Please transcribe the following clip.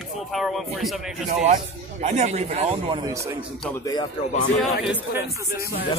Full power 147 HSDs. You know what? I never even owned one of these things until the day after Obama. Yeah, his pin's the same. Then